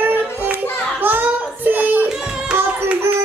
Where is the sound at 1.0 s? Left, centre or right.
Right.